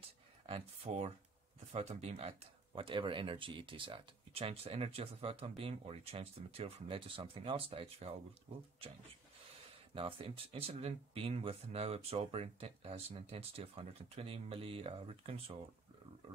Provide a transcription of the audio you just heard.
And for the photon beam at whatever energy it is at. You change the energy of the photon beam or you change the material from lead to something else, the HVL will change. Now, if the incident beam with no absorber has an intensity of 120 milliroentgens or